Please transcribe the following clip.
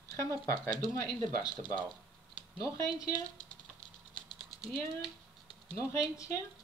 Ga maar pakken. Doe maar in de basketbal. Nog eentje. Ja. Nog eentje.